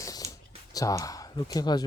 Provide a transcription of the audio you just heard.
자, 이렇게 해가지고.